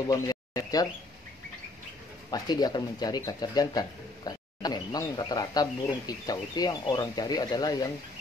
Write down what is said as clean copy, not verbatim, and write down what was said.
Coba kacar, pasti dia akan mencari kacar jantan. Karena memang rata-rata burung kicau itu yang orang cari adalah yang